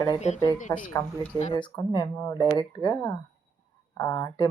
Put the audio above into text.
ఇక్కడైతే breakfast complete చేసేసుకొని మేము డైరెక్ట్గా.